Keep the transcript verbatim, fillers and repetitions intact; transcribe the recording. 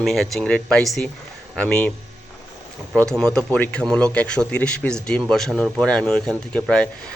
আমি hatching rate পাইছি। আমি প্রথমত পরীক্ষামূলক একশো তিরিশ পিস ডিম বসানোর পরে আমি ওইখান থেকে প্রায়